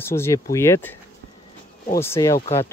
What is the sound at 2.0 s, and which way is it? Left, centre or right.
Speech, centre.